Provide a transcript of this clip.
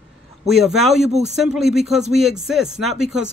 We are valuable simply because we exist, not because